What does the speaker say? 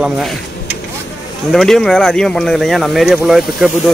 இந்த வண்டியும் வேலை அதிகமாக பண்ணது இல்லைங்க. நம்ம ஏரியா ஃபுல்லாகவே பிக்கப்பு.